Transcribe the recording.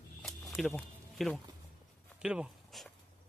கீழே போ, கீழே போ, கீழே போ.